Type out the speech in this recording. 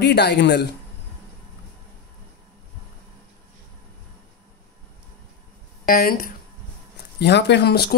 diagonal and यहाँ पे हम इसको